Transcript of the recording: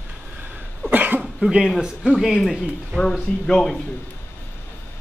Who gained this? Who gained the heat? Where was heat going to?